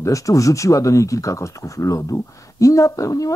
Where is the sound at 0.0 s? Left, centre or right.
Left.